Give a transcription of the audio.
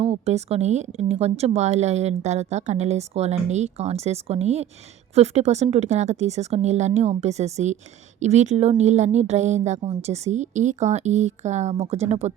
ఉప్పు వేసుకొని కొంచెం బాయిల్ అయిన తర్వాత కండలు వేసుకోవాలండి. కార్న్స్ వేసుకొని 50% ఉడికినాక తీసేసుకొని నీళ్ళన్నీ వంపేసేసి వీటిలో నీళ్ళన్నీ డ్రై అయిన దాకా ఉంచేసి ఈ మొక్కజొన్న పొత్తు.